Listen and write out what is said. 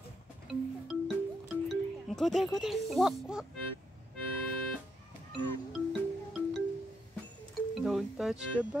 Go there, go there. Walk, walk. Don't touch the